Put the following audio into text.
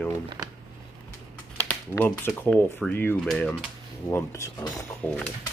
Lumps of coal for you, ma'am. Lumps of coal.